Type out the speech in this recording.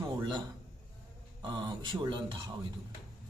ವಿಷವುಳ್ಳಂಥ ಹಾವು ಇದು.